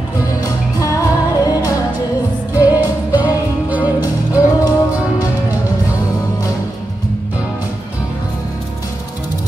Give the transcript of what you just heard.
Can't hide it, I just can't fake it. Oh no.